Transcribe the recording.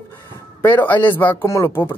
Pero ahí les va cómo lo puedo.